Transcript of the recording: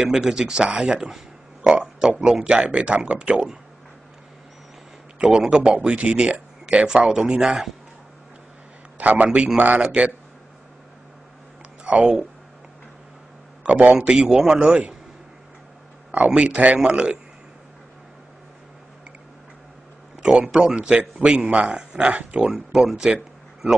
ไม่เคยศึกษาญาติโยมก็ตกลงใจไปทำกับโจร โจรมันก็บอกวิธีเนี่ยแกเฝ้าตรงนี้นะ ถ้ามันวิ่งมาแล้วแก เอา กระบองตีหัวมาเลย เอามีดแทงมาเลย โจรปล้นเสร็จวิ่งมานะโจรปล้นเสร็จหล